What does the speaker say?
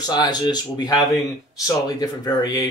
Sizes will be having subtly different variations.